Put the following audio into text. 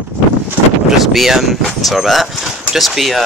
I'll just be, sorry about that. Just be